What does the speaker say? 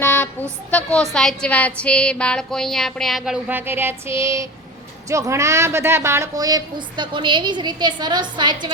પુસ્તકો સાચવા છે. બાળકો અહીંયા આપણે આગળ ઊભા કર્યા છે. જો ઘણા બધા બાળકોએ પુસ્તકોને એવી જ રીતે સરસ સાચવા.